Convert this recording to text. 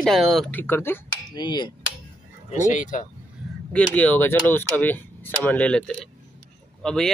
ठीक कर दे। नहीं है, नहीं? सही था, गिर गया होगा। चलो उसका भी सामान ले लेते हैं। अब ये।